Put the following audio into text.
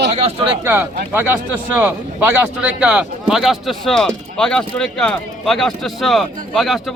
বাগাষ্ট রেখা, বাগাষ্টশো, বাগাষ্ট রেখা, বাগাষ্টশো, বাগাষ্ট রেখা, বাগাষ্টশো, বাগাষ্ট।